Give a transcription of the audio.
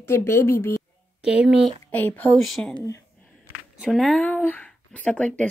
The baby bee gave me a potion. So now I'm stuck like this.